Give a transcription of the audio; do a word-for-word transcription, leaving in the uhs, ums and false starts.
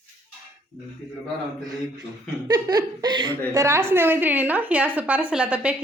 तिकडे बारामतीला विकतो. तर असं नाही मैत्रिणी ना, हे असं पार्सल आता पॅकिंग.